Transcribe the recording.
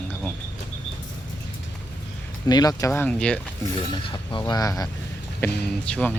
ครับผม นี้เราจะว่างเยอะอยู่นะครับ เพราะว่าเป็นช่วง